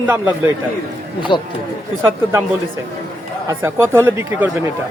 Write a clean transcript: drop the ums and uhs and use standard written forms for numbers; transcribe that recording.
দাম লাগলো এটা? 75। 75 দাম বলেছে। আচ্ছা, কত হলে বিক্রি করবেন এটা?